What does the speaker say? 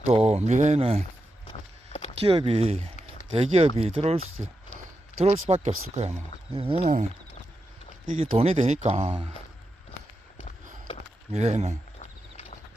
또 미래에는 기업이 대기업이 들어올 수밖에 없을 거야. 뭐. 왜냐면 이게 돈이 되니까 미래에는.